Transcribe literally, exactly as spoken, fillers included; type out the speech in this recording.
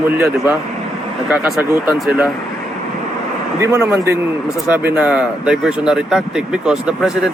Remulla, di ba? Nagkakasagutan sila. Hindi mo naman din masasabi na diversionary tactic because the president.